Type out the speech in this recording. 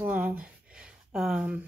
Long.